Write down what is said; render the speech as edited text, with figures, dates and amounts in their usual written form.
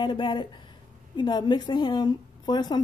About it, you know, mixing him for some.